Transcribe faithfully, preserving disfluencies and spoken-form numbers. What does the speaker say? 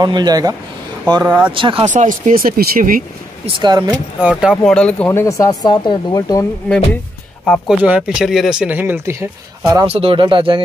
मिल जाएगा और अच्छा खासा स्पेस है पीछे भी इस कार में। और टॉप मॉडल के होने के साथ साथ डुअल टोन में भी आपको जो है पीछे रियर एसी नहीं मिलती है। आराम से दो एडल्ट आ जाएंगे।